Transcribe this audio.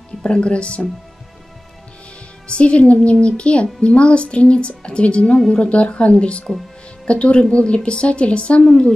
и прогрессом. В «Северном дневнике» немало страниц отведено городу Архангельску, который был для писателя самым